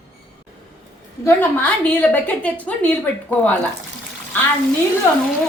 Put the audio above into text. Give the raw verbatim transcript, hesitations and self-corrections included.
ఇదిగోండమ్మా, నీళ్ళ బకెట్ తెచ్చుకొని నీళ్ళు పెట్టుకోవాలా. ఆ నీళ్ళను.